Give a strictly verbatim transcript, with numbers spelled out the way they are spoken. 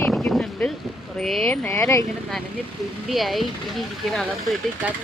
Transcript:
ഇരിക്കുന്നുണ്ട്. കുറേ നേരം ഇങ്ങനെ നനഞ്ഞ് പിണ്ടിയായി ഇങ്ങനെ ഇരിക്കുന്ന അലമ്പിട്ട് ഇക്കാക്ക.